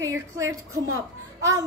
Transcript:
Okay, you're clear to come up.